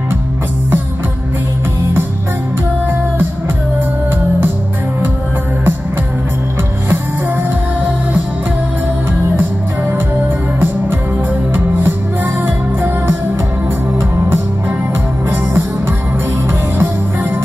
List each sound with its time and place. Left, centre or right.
9.4 s music: right
11.5 s music: right
13.9 s music: right
16.7 s music: right